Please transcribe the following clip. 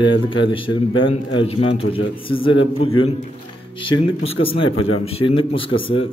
Değerli kardeşlerim, ben Ercüment Hoca. Sizlere bugün şirinlik muskasını yapacağım. Şirinlik muskası.